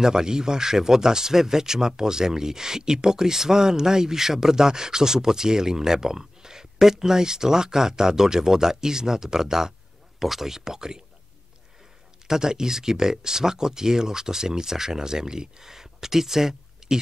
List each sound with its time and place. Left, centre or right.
0.0 s speech: centre
12.3 s speech: centre